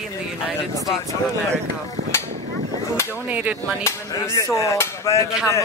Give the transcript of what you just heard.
In the United States of America, who donated money when they saw the camel.